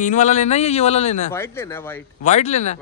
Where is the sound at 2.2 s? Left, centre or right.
Centre.